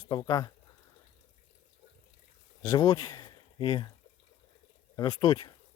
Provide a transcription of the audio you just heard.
Ставка живуть і ростуть.